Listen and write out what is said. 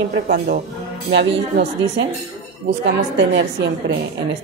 Siempre cuando nos dicen, buscamos tener siempre en